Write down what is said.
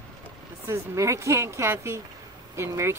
This is Mary Kay and Kathy in Mary.